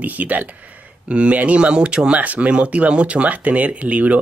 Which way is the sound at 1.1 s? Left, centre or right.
Right.